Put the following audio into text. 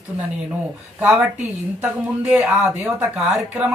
నేను. కాబట్టి ఇంతకు ముందే ఆ దేవత కార్యక్రమం.